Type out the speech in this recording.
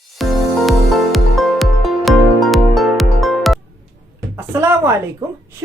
আসসালামু আলাইকুম।